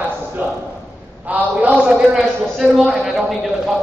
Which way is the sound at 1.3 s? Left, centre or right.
Centre.